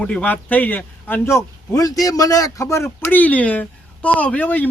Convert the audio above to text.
મોટી વાત થઈ છે. અને જો ભૂલથી મને ખબર પડી ને તો વેવાઈ.